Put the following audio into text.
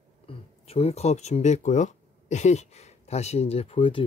종이컵 준비했고요. 다시 이제 보여드릴.